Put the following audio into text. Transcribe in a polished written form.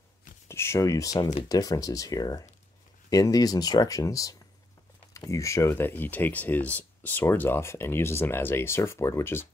To show you some of the differences here, in these instructions, you show that he takes his swords off and uses them as a surfboard, which is